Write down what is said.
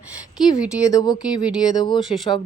কী video দেবো, কী video দেবো সেসব।